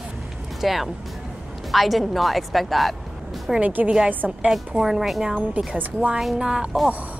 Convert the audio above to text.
Damn, I did not expect that. We're gonna give you guys some egg porn right now because why not? Oh.